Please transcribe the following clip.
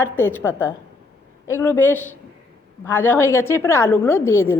আর তেজপাতা। এগুলো বেশ ভাজা হয়ে গেছে, এরপরে আলুগুলো দিয়ে দিলাম।